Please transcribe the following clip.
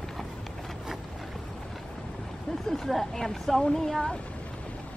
This is the Amsonia.